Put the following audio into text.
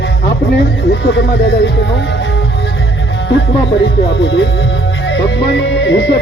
આપને વિશ્વકર્મા દાદા વિશેનો ટૂંકમાં પરિચય આપું છું. ભગવાન વિશ્વ.